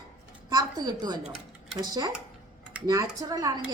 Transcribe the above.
കറുത്ത് കിട്ടുമല്ലോ. പക്ഷേ നാച്ചുറൽ ആണെങ്കിൽ.